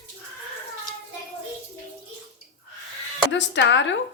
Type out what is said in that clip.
ಇದು ಸ್ಟಾರು.